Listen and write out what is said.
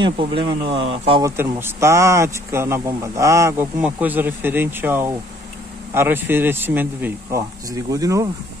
Problema na válvula termostática, na bomba d'água, alguma coisa referente ao arrefecimento do veículo. Ó, desligou de novo.